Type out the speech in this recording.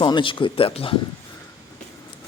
Сонечко і тепло.